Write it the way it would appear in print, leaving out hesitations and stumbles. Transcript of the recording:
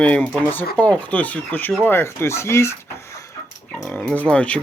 Я їм понасипав, хтось відпочиває, хтось їсть. Не знаю, чи